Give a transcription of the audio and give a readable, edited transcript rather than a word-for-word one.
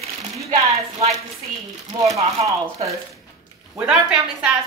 You guys like to see more of our hauls, because with our family size,